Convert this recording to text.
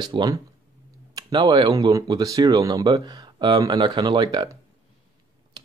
One. Now I own one with a serial number, and I kind of like that.